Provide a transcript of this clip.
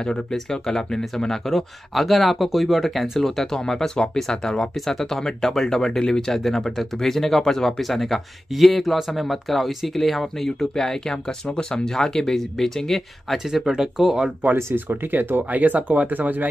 Order place किया और कल आप लेने से मना करो। अगर आपका कोई भी ऑर्डर कैंसिल होता है तो हमारे पास वापस आता है, और वापस आता है तो हमें double double delivery charge देना पड़ता है, तो भेजने का ऊपर से वापस आने का, ये एक लॉस हमें मत कराओ। इसी के लिए हम अपने यूट्यूब पे आए कि हम कस्टमर को समझा के बेचेंगे अच्छे से प्रोडक्ट को और पॉलिसीज को, ठीक है। तो I guess आपको बातें समझ में आई।